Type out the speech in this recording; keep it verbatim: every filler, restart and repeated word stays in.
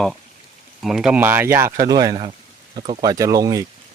มันก็มายากซะด้วยนะครับ แล้วก็กว่าจะลงอีก